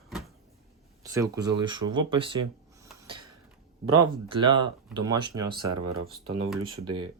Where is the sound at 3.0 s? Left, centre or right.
Centre.